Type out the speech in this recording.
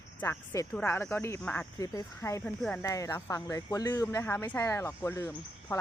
จากเสร็จธุระแล้วก็รีบมาอัดคลิปให้เพื่อนๆได้รับฟังเลยกลัวลืมนะคะ ไม่ใช่อะไรหรอกกลัวลืมพอ